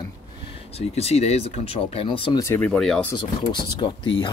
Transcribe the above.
So you can see there's the control panel, similar to everybody else's. Of course, it's got the